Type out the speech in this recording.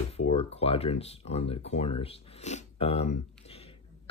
Four quadrants on the corners.